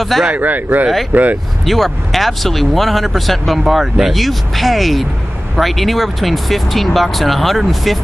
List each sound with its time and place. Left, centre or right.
0.2 s speech: right
1.7 s speech: centre